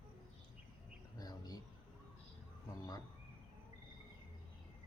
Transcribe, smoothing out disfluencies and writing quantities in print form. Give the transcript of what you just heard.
แนวนี้ มามัด